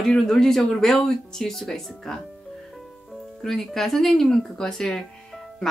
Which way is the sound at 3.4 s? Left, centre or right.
Centre.